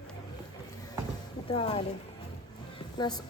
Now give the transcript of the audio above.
Далі у нас